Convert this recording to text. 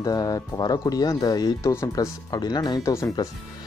இப்போ வரக்கூடிய அந்த 8000 ப்ளஸ் அப்படின்னா 9000 ப்ளஸ்.